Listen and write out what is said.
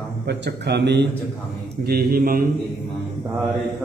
Paccakkāmi. Paccakkāmi. Gihimang. Gihimang. Dhāretha.